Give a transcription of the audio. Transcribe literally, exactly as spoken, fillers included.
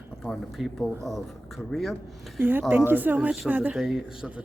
Upon the people of Korea. Yeah, thank you so much, Father. so That they so that.